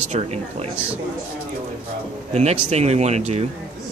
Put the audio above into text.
In place. The next thing we want to do